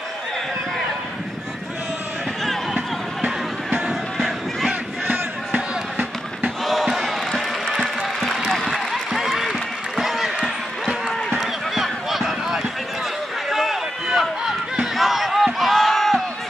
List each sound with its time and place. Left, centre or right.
2.4 s run: centre
5.5 s music: right
6.6 s basketball bounce: centre
7.8 s music: centre
8.4 s a sound: centre
8.9 s run: centre